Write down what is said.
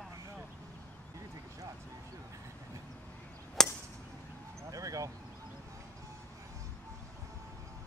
Oh no. You didn't take a shot, so you should have. There we go.